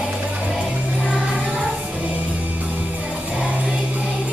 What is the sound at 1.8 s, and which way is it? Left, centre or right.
Music, right.